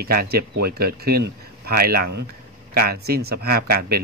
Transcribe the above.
การเจ็บป่วยเกิดขึ้นภายหลังการสิ้นสภาพการเป็น